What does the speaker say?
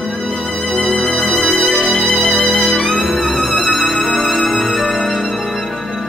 (no speech)